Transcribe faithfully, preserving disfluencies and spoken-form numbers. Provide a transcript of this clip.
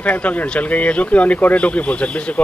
Five thousand चल गई है, जो कि ऑन रिकॉर्डेड होगी, full service.